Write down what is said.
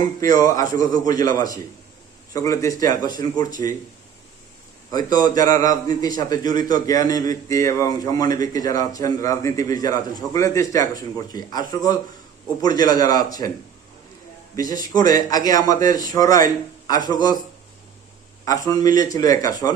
প্রিয় আশুগঞ্জ উপজেলাবাসী, সকলের দৃষ্টি আকর্ষণ করছি। হয়তো যারা রাজনীতির সাথে জড়িত জ্ঞানী ব্যক্তি এবং সম্মানী ব্যক্তি যারা আছেন, রাজনীতিবিদ যারা আছেন, সকলের দৃষ্টি আকর্ষণ করছি। আশুগঞ্জ উপজেলা যারা আছেন, বিশেষ করে আগে আমাদের সরাইল আশুগঞ্জ আসন মিলিয়েছিল এক আসন।